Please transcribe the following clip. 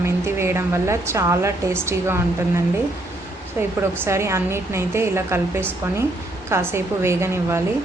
మెంతి వేయడం వల్ల చాలా టేస్టీగా ఉంటుందండి. సో ఇప్పుడు ఒకసారి అన్నిటినైతే ఇలా కలిపేసుకొని కాసేపు వేగనివ్వాలి.